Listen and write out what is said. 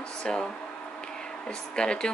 So I just gotta do